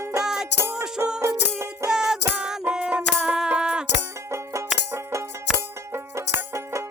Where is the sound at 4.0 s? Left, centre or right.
Right.